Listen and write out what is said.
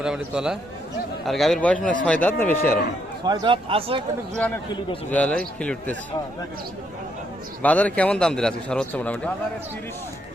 মোটামুটি তলা। আর গাভীর বয়স মানে 6 দাঁত না বেশি আরো? 6 দাঁত আছে, কিন্তু জুয়ানের খিলি গেছে। জয়ালাই খিলে উঠতেছে। বাজারে কেমন দাম দিল আজকে সর্বোচ্চ মোটামুটি? বাজারে 30।